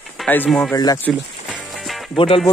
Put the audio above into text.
Guys, म अगाडि लाग्छु ल। बोतल।